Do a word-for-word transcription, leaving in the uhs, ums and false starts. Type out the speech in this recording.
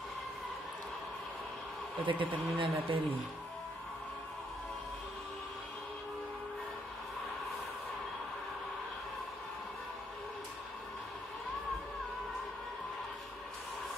Hasta que termina la peli.